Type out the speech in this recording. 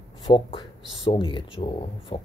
Folk song이겠죠. Folk.